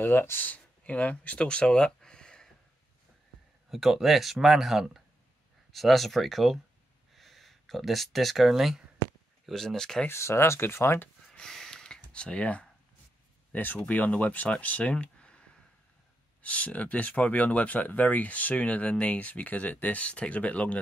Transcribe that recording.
That's, you know, we still sell that. We got this, Manhunt. So that's a pretty cool. Got this disc only. It was in this case, so that's a good find. So yeah, this will be on the website soon. So this will probably be on the website very sooner than these, because this takes a bit longer.